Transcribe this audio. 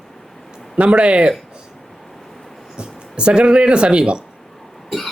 നമ്മുടെ സെക്രട്ടേറിയറ്റിന് സമീപം.